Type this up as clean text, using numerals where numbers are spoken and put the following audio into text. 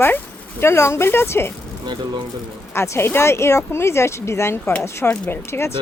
এটা long belt আছে? না, এটা লং বেল্ট না। আচ্ছা, এটা এরকমই জাস্ট ডিজাইন করা, শর্ট বেল্ট, ঠিক আছে?